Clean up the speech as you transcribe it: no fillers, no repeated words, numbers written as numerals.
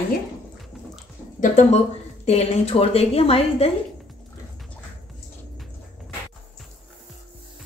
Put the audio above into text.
जब तक वो तेल नहीं छोड़ देगी हमारी दही।